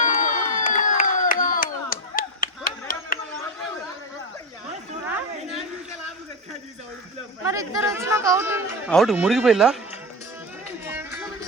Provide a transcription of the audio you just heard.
మరి ఇద్దరు వచ్చినాక అవుట్. అవుట్ మురిగిపోయిందా?